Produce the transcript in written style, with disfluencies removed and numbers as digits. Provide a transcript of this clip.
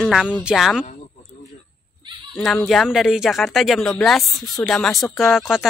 6 jam. 6 jam dari Jakarta, jam 12 sudah masuk ke kota.